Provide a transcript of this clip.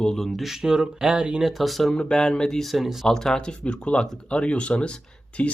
Olduğunu düşünüyorum. Eğer yine tasarımını beğenmediyseniz, alternatif bir kulaklık arıyorsanız.